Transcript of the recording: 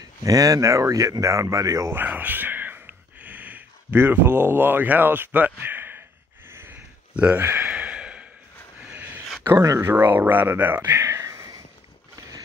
And now we're getting down by the old house. Beautiful old log house, but the corners are all rotted out.